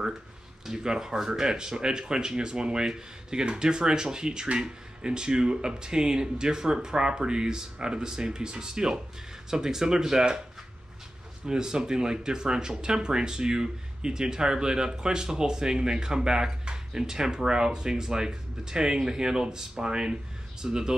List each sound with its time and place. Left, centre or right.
0.7 s speech: right
1.5 s speech: right
11.4 s speech: right